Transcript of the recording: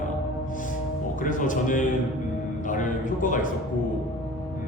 그래서 저는 나름 효과가 있었고.